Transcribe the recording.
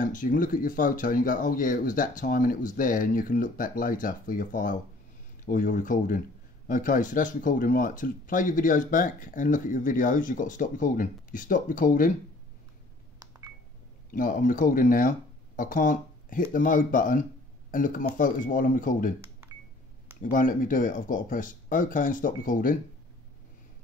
So you can look at your photo and you go, oh yeah, it was that time and it was there, and you can look back later for your file or your recording. Okay, so that's recording. Right, to play your videos back and look at your videos, you've got to stop recording. You stop recording. No, I'm recording now. I can't hit the mode button and look at my photos while I'm recording. It won't let me do it. I've got to press OK and stop recording.